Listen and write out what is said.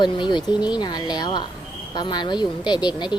คนมาอยู่ที่นี่นานแล้วอ่ะ ประมาณว่าอยู่ตั้งแต่เด็กน่าจะ